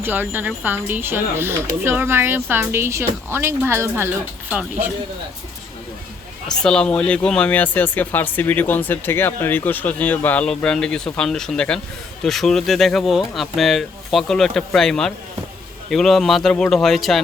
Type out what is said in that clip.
জর্দানের foundation, ফ্লোরমারের foundation, অনেক ভালো ভালো ফাউন্ডেশন। আসসালামু আলাইকুম, আমি আছি আজকে ফার্সি বিডি কনসেপ্ট থেকে। আপনার রিকোয়েস্ট করছেন যে ভালো ব্র্যান্ডের কিছু ফাউন্ডেশন দেখান। তো শুরুতে দেখাবো আপনার ফকালো একটা প্রাইমার। এগুলো মাদারবোর্ড হয় চায়না।